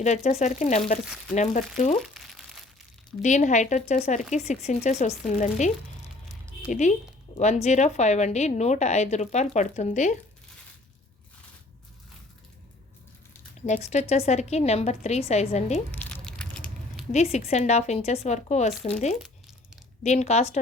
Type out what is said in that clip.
ఇది వచ్చేసరికి నెంబర్ 2. దీని హైట్ వచ్చేసరికి 6 ఇంచెస్ వస్తుందండి. ఇది 105 అండి, 105 రూపాయలు పడుతుంది. నెక్స్ట్ వచ్చేసరికి నెంబర్ 3 సైజ్ అండి. ఇది 6.5 ఇంచెస్ వరకు వస్తుంది. దీని కాస్ట్.